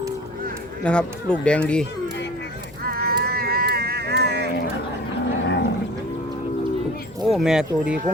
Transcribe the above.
นะครับ ลูกแดงดี โอ้ แม่ตัวดี